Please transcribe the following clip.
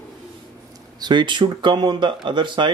So it should come on the other side.